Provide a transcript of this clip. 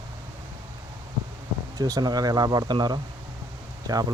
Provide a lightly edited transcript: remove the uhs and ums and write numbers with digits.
చూస్తున్నారు కదా ఎలా పడుతున్నారో చేపలు.